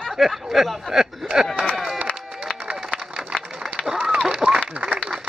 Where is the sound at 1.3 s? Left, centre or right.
Centre.